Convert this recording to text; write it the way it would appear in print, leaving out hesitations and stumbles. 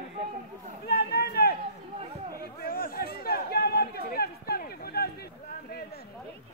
Κλαμμένε! Εσύ το διάολο και στέκεις και φωνάζεις.